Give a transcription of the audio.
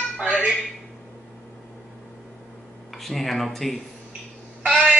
She ain't had no teeth. Hi.